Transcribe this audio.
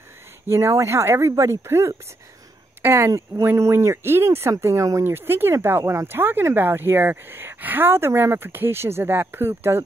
You know, and how everybody poops. And when you're eating something and when you're thinking about what I'm talking about here, how the ramifications of that poop